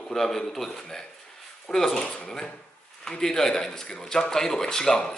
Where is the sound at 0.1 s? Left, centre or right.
Centre.